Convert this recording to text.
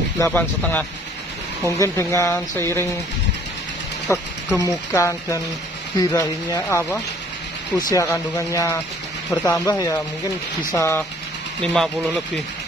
8,5. Mungkin dengan seiring kegemukan dan birahinya usia kandungannya bertambah ya mungkin bisa 50 lebih.